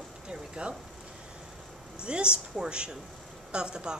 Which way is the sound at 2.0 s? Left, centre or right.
Right.